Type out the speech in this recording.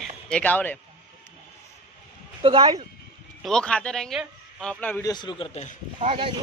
एक और है। तो गाइस वो खाते रहेंगे, हम अपना वीडियो शुरू करते हैं। हाँ गाइस।